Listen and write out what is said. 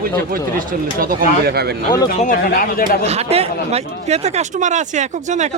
35-40 অত কম দিলে পাবেন না। হাটে ভাই ক্রেতা কাস্টমার আছে, এক একজন এক।